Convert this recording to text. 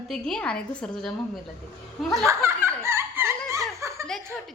ते घे आणि दुसरं तुझ्या मम्मीला दे. मला पण दिलंय. लय छोटी.